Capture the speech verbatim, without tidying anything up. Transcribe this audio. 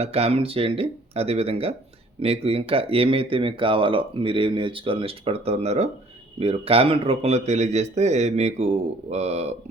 నాకు కామెంట్ చేయండి. అదేవిధంగా మీకు ఇంకా ఏమైతే మీకు కావాలో, మీరు ఏం నేర్చుకోవాలని ఇష్టపడుతూ ఉన్నారో మీరు కామెంట్ రూపంలో తెలియజేస్తే మీకు.